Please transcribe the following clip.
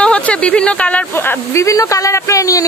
হচ্ছে বিভিন্ন কালার আপনারা নিয়ে।